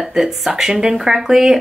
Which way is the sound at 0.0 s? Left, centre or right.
Centre.